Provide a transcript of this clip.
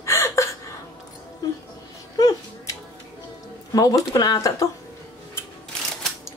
Maubos ko na ata to.